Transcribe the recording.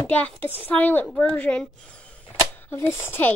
Death, the silent version of this tape.